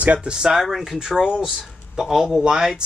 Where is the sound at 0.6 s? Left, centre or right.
Centre.